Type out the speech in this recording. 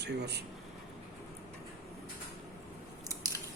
Şey var.